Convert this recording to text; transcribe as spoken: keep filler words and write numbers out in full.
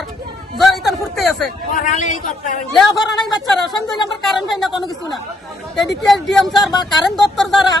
জ্বর ইতান ফুটতে আছে, লেখাপড়া নাই বাচ্চারা। সন্ধ্যে আমরা কারেন্ট পাই না, কোনো কিছু না। এদিকে ডিএম স্যার বা কারেন্ট দপ্তর দ্বারা।